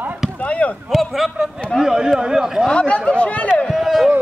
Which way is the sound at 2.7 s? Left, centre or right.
Left.